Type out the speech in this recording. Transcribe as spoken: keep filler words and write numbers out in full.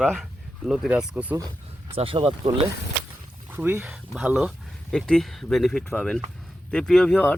লতিরাজ কচু চাষাবাদ করলে খুবই ভালো একটি বেনিফিট পাবেন। তো প্রিয় ভিউয়ার।